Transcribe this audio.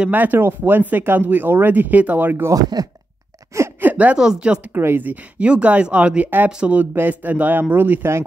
A matter of 1 second, we already hit our goal. That was just crazy. You guys are the absolute best, and I am really thankful.